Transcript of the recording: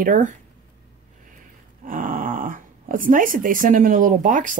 It's nice that they send them in a little box